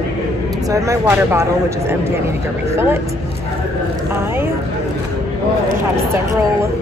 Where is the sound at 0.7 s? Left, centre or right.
Centre.